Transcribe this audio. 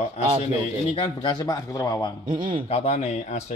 AC ini kan bekasnya Pak Dokter Wawang. Katane AC.